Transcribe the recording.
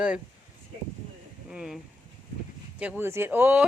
เลย เจ๊กวือสิโอ้